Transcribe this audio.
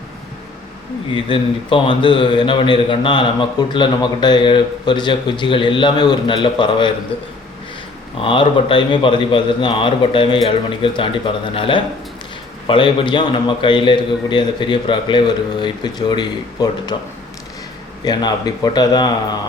இது இப்போ வந்து என்ன பண்ணியிருக்கேன்னா, நம்ம கூட்டில் நம்மக்கிட்ட பொரிச்ச குஞ்சுகள் எல்லாமே ஒரு நல்ல பறவை இருந்து 6 பட்டாயுமே பறத்தி பார்த்துருந்தோம். 6 பட்டாயுமே 7 மணிக்கு தாண்டி பறந்தனால பழையபடியும் நம்ம கையில் இருக்கக்கூடிய அந்த பெரிய புறாக்களே ஒரு இப்போ ஜோடி போட்டுட்டோம். ஏன்னா அப்படி போட்டால் தான்.